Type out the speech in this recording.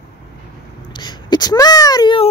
It's Mario!